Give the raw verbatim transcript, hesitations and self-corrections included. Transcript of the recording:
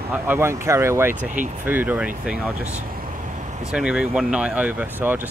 I, I won't carry away to heat food or anything. I'll just, it's only gonna be one night over, so I'll just